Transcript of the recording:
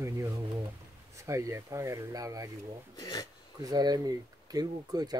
처녀하고 사이에 방해를 놔가지고 그 사람이 결국 그.